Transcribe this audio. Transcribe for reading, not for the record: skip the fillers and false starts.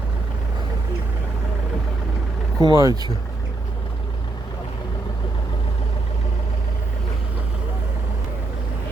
Kumajcie.